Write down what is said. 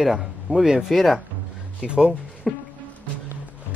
Muy bien, fiera. Tifón.